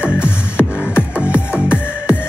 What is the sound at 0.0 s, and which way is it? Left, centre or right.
Music, centre.